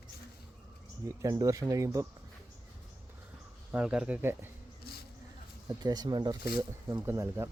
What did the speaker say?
ഈ 2 വർഷം കഴിയുമ്പം ആൾക്കാർക്കൊക്കെ അത്യാവശ്യം വേണ്ടവർക്കിത് നമുക്ക് നൽകാം.